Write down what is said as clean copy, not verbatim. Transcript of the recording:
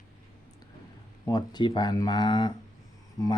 งวดที่ผ่านมา